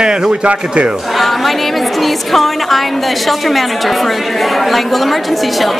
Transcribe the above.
And who are we talking to? My name is Denise Cohen. I'm the shelter manager for Languell Emergency Shelter.